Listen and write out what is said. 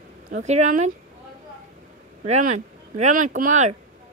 Okay, Raman? Raman. Raman Kumar.